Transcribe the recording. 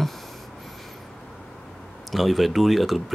Now if I do it, I could